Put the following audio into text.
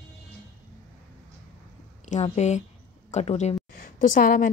यहाँ पे कटोरे तो सारा मैंने।